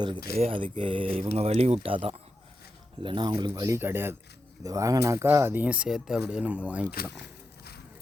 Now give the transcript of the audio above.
இருக்குது. அதுக்கு இவங்க வழி விட்டால் தான், இல்லைன்னா அவங்களுக்கு வழி கிடையாது. இது வாங்கினாக்கா அதையும் சேர்த்து அப்படியே நம்ம வாங்கிக்கலாம்.